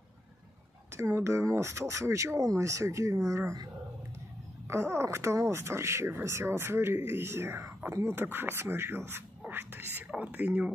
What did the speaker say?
Ti mude masto switch on esi camera. An akta master chief esi, was very easy. At motocross real sport esi, at ini.